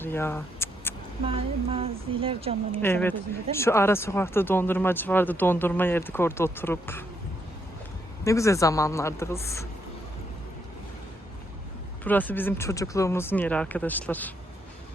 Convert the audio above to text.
Ya. Maziler canlanıyor senin gözünde, değil mi? Şu ara sokakta dondurmacı vardı. Dondurma yerdik orada oturup. Ne güzel zamanlardı kız. Burası bizim çocukluğumuzun yeri arkadaşlar.